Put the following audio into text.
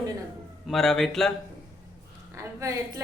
నాకు. మరి అవి ఎట్లా? అవి ఎట్లా?